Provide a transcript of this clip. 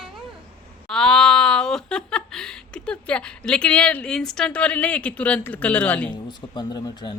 आओ, कितना प्यार! लेकिन ये इंस्टेंट वाली नहीं है कि तुरंत कलर वाली? नहीं, उसको 15 मिनट रहना।